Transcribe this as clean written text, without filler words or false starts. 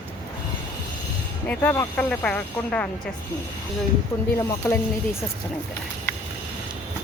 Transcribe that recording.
మిగతా మొక్కల్ని పెరగకుండా అనిచేస్తుంది. ఇగో ఈ కుండీల మొక్కలన్నీ తీసేస్తాను ఇంకా.